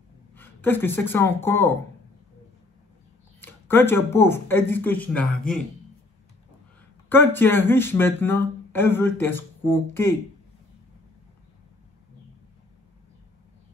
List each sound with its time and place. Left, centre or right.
0.3 s speech: centre
3.3 s speech: centre
7.1 s speech: centre